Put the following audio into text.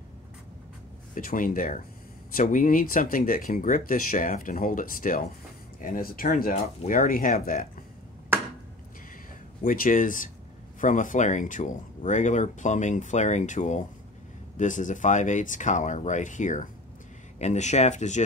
between there. So we need something that can grip this shaft and hold it still. And as it turns out, we already have that, which is from a flaring tool, regular plumbing flaring tool. This is a 5/8 collar right here. And the shaft is just